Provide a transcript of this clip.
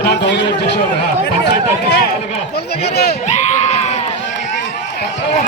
గౌరవ అధ్యక్షులు, పంచాయతీ అధ్యక్షురాలుగా.